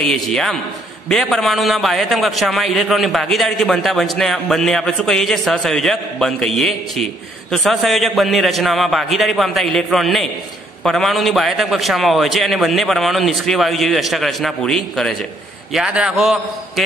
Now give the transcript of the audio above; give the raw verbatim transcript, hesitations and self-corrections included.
કહીએ છીએ. આમ બે પરમાણુના બાહ્યતમ કક્ષામાં ઇલેક્ટ્રોનની ભાગીદારીથી બનતા બંધને બંને આપણે શું કહીએ છીએ? સહસંયોજક બંધ કહીએ છીએ. તો સહસંયોજક બંધની રચનામાં ભાગીદારી પામતા ઇલેક્ટ્રોનને પરમાણુની બાહ્યતમ કક્ષામાં હોય છે અને બંને પરમાણુ નિષ્ક્રિય વાયુ જેવી અષ્ટક રચના પૂરી કરે છે. યાદ રાખો કે.